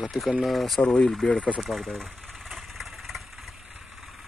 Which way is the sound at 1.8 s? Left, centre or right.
Centre.